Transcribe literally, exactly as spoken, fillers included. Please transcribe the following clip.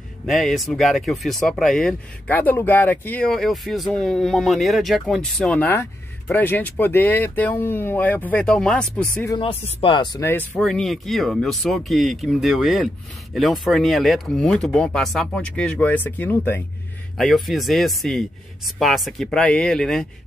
Né? Esse lugar aqui eu fiz só para ele. Cada lugar aqui eu, eu fiz um, uma maneira de acondicionar pra gente poder ter um, aproveitar o máximo possível o nosso espaço, né? Esse forninho aqui, ó, meu sogro que, que me deu ele, ele é um forninho elétrico muito bom, passar pão de queijo igual esse aqui não tem. Aí eu fiz esse espaço aqui pra ele, né?